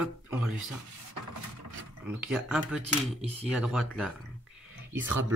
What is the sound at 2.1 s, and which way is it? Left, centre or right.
Speech, centre.